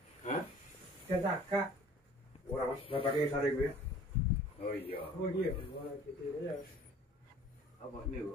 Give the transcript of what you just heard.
Hah? Dan cagak. Ora Mas, bapake sare kuwi. Oh iya. Oh iya, ora gitu ya. Apa ini?